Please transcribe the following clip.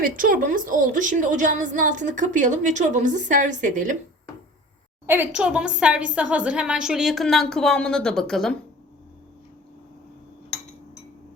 Evet, çorbamız oldu. Şimdi ocağımızın altını kapayalım ve çorbamızı servis edelim. Evet, çorbamız servise hazır. Hemen şöyle yakından kıvamına da bakalım.